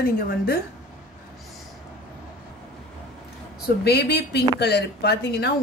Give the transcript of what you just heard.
நீங்கள் வந்து so baby pink colour பார்த்தீங்கன்னா.